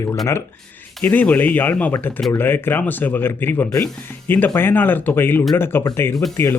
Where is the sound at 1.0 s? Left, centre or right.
Left.